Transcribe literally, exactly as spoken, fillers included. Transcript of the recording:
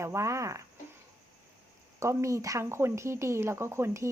ว่า ก็มีทั้งคนที่ดีแล้วก็คนที่